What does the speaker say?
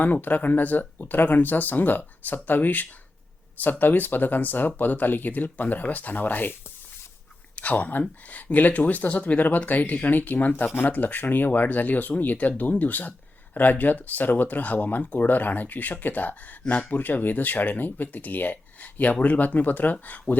उत्तराखंडचा संघ 27 27 पदकांसह पदतालिकेतील 15व्या स्थानावर आहे. हवामान. गेल्या 24 तासात विदर्भात काही ठिकाणी किमान तापमानात लक्षणीय वाढ झाली असून येत्या 2 दिवसात राज्यात सर्वत्र हवामान कोरडं राहण्याची शक्यता नागपूरच्या वेधशाळेने व्यक्त केली आहे. यापुढील बातमीपत्र उद्या.